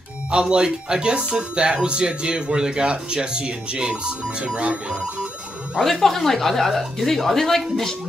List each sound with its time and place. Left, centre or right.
0.3 s speech: right
5.8 s speech: centre